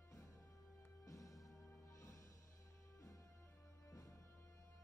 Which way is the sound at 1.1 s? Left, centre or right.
Left.